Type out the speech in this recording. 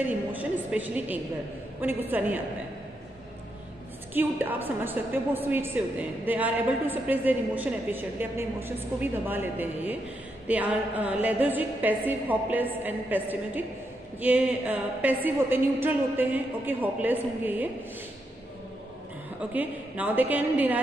Emotion, specially anger, उन्हें गुस्सा नहीं आता है। क्यूट आप समझ सकते हो, बहुत स्वीट से होते हैं। They are able to suppress their emotion efficiently, अपने इमोशंस को भी दबा लेते हैं ये। They are lethargic, passive, hopeless and pessimistic. ये पैसिव होते हैं, न्यूट्रल होते हैं, ओके, होपलेस होंगे ये। Okay, now they can deny।